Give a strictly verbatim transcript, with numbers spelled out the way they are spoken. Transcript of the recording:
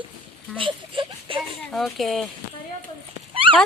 Okay.